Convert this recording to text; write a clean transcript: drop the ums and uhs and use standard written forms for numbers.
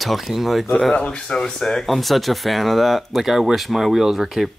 Tucking like that. Doesn't that look so sick? I'm such a fan of that. Like, I wish my wheels were capable.